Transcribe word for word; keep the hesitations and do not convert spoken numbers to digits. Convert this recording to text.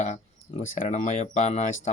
ఇంకో శరణమయ్యప్ప అన్న.